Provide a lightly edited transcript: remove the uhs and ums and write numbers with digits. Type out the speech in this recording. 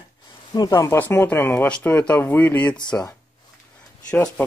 Ну, там посмотрим, во что это выльется. Сейчас.